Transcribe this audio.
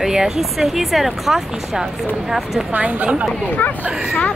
Yeah, he's at a coffee shop, so we have to find him. Coffee shop?